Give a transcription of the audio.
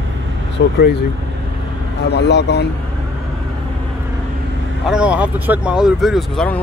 So crazy. I have my lock on. I don't know, I have to check my other videos because I don't